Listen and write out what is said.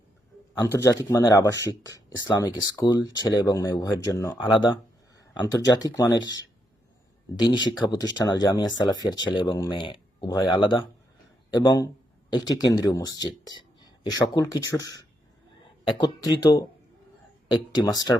আন্তর্জাতিক মানের আবাসিক ইসলামিক স্কুল, ছেলে এবং মেয়ে উভয়ের জন্য আলাদা। আন্তর্জাতিক মানের দ্বীনি শিক্ষা প্রতিষ্ঠান আল জামিয়া সালাফিয়ার ছেলে এবং মেয়ে উভয় আলাদা এবং একটি কেন্দ্রীয় মসজিদ। এ সকল কিছুর একত্রিত একটি মাস্টার।